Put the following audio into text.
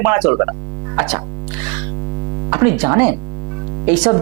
মানা চলবে না। আচ্ছা, আপনি জানেন এইসব